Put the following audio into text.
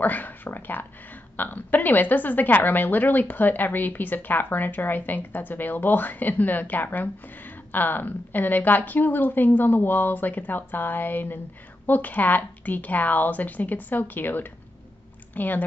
For my cat. But anyways, this is the cat room. I literally put every piece of cat furniture I think that's available in the cat room. And then they've got cute little things on the walls like it's outside and little cat decals. I just think it's so cute. And